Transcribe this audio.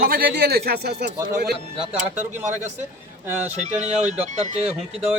কথা বলে রাতে আরেকটা রোগী মারা গেছে, সেইটা নিয়ে ওই ডক্টরকে হুমকি দেওয়া।